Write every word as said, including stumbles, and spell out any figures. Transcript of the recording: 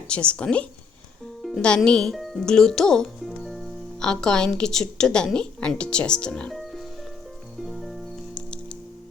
చేసుకొని దాన్ని గ్లూతో ఆ కాయిన్కి చుట్టూ దాన్ని అంటించేస్తున్నాను.